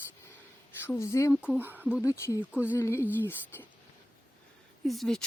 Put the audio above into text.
Що взимку будуть її кози їсти. І, звичайно,